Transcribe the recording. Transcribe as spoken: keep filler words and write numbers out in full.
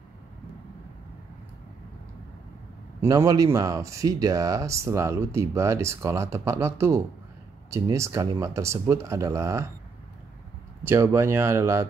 Nomor lima, Vida selalu tiba di sekolah tepat waktu. Jenis kalimat tersebut adalah? Jawabannya adalah